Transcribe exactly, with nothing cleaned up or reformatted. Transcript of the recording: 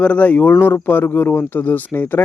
ಸಾವಿರದ ಏಳ್ನೂರು ರೂಪಾಯಿವರೆಗೂ ಇರುವಂಥದ್ದು ಸ್ನೇಹಿತರೆ.